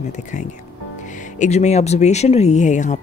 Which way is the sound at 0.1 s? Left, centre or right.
Left.